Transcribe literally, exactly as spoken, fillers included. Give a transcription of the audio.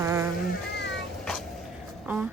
О.